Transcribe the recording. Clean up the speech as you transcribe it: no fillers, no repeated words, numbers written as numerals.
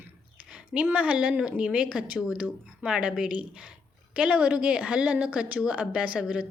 ನಿಮ್ಮ ಹಲ್ಲನ್ನು ನೀವೇ ಕಚ್ಚುವುದು ಮಾಡಬೇಡಿ. ಕೆಲವರಿಗೆ ಹಲ್ಲನ್ನು ಕಚ್ಚುವ ಅಭ್ಯಾಸವಿರುತ್ತದೆ.